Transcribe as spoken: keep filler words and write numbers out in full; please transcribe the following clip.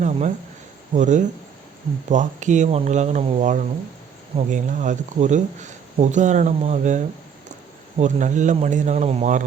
நாம் ஒரு பாக்கியவான்களாக நம்ம வாழணும், ஓகேங்களா? அதுக்கு ஒரு உதாரணமாக ஒரு நல்ல மனிதனாக நம்ம மாறணும்.